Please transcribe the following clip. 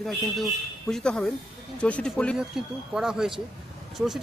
কিন্তু পূজিত হবেন। 64 পল্লী কিন্তু করা হয়েছে। 64।